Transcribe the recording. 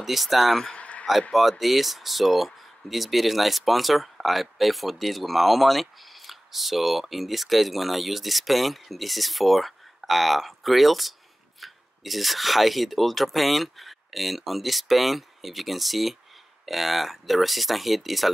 This time I bought this, so this video is not sponsored. I pay for this with my own money. So in this case, when I use this paint, this is for grills. This is high heat ultra paint, and on this paint, if you can see, the resistant heat is a